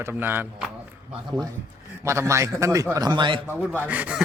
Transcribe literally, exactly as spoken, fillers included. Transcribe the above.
ตำนาน อ๋อมาทำไม มาทำไม นั่นดิ มาทำไม มาวุ่นวายเลย.